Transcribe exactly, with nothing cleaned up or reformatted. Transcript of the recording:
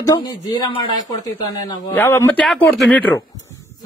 ಜೀರಾ ಮಾಡಿ ಹಾಕೊಡ್ತೀವಿ ತಾನೆ ನಾವು. ಯಾವ ಮತ್ತೆ ಯಾಕೆ ಕೊಡ್ತೀವಿ ಮೀಟ್ರು?